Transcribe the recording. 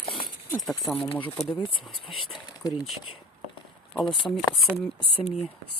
Ось так само можу подивитися, ось бачите, корінчики. Але самі.